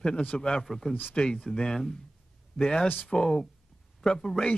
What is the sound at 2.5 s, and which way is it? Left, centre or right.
Speech, left.